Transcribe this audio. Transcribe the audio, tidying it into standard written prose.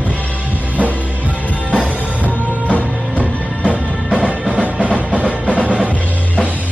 (no speech)